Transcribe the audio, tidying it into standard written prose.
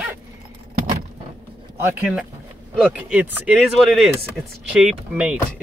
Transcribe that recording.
I can look, it is what it is. It's cheap meat.